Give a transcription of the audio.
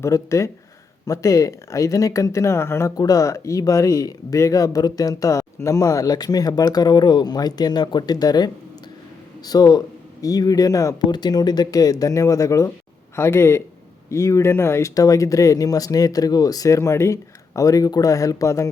ಬರುತ್ತೆ. ಮತ್ತು ಐದನೇ ಕಂತಿನ ಹಣ ಕೂಡ ಈ ಬಾರಿ ಬೇಗ ಬರುತ್ತೆ ಅಂತ ನಮ್ಮ ಲಕ್ಷ್ಮೀ ಹೆಬ್ಬಾಳ್ಕರ್ ಅವರು ಮಾಹಿತಿಯನ್ನು ಕೊಟ್ಟಿದ್ದಾರೆ. ಸೊ ಈ ವಿಡಿಯೋನ ಪೂರ್ತಿ ನೋಡಿದ್ದಕ್ಕೆ ಧನ್ಯವಾದಗಳು. ಹಾಗೆ ಈ ವಿಡಿಯೋನ ಇಷ್ಟವಾಗಿದ್ದರೆ ನಿಮ್ಮ ಸ್ನೇಹಿತರಿಗೂ ಶೇರ್ ಮಾಡಿ, ಅವರಿಗೂ ಕೂಡ ಹೆಲ್ಪ್ ಆದಂಗೆ.